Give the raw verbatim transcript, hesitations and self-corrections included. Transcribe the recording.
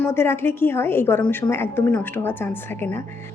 মধ্যে রাখলে কি হয়, এই গরমের সময় একদমই নষ্ট হওয়ার চান্স থাকে না।